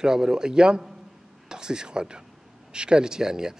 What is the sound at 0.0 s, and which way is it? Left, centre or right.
Speech, right.